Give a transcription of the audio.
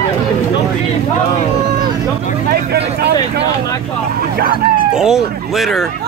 Don't litter.